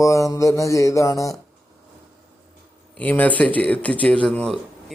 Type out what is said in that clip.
ചെയ്താണ് ഈ മെസ്സേജ് എത്തിച്ചേരുന്നത്.